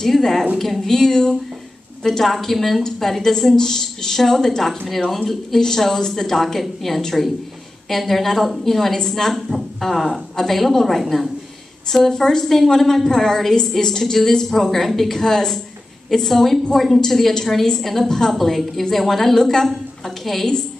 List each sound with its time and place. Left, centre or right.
0.0 s a woman's voice: centre
11.9 s a woman's voice: centre